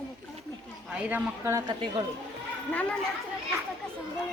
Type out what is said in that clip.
ಆಯ್ದ ಮಕ್ಕಳ ಕತೆಗಳು. ನನ್ನ ನೆಚ್ಚಿನ ಪುಸ್ತಕ.